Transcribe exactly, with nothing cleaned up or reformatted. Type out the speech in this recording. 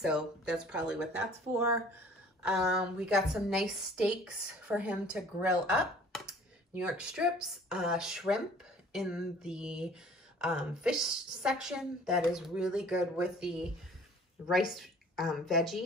So that's probably what that's for. Um, we got some nice steaks for him to grill up. New York strips, uh, shrimp in the um, fish section. That is really good with the rice um, veggie.